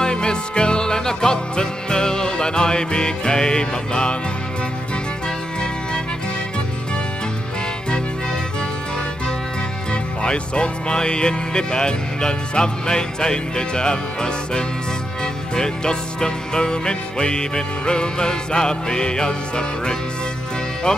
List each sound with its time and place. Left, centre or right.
0.0 s music: left
10.2 s music: left